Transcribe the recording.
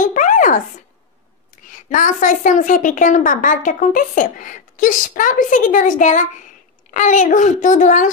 Para nós. Nós só estamos replicando o babado que aconteceu, que os próprios seguidores dela alegou tudo lá no